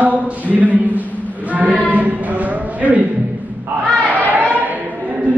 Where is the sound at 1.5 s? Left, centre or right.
Right.